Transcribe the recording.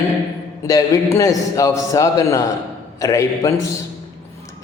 The witness of sadhana ripens.